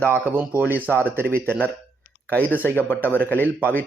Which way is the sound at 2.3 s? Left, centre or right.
Left.